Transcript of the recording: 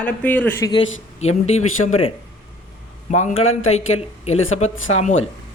Alleppey Rishikesh, MD Vishwambharan, Mangalan Thaikkal, Elizabeth Samuel.